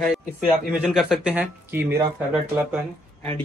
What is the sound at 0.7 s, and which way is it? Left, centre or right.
Speech, centre.